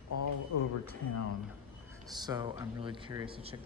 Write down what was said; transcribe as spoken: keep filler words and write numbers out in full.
All over town. So I'm really curious to check.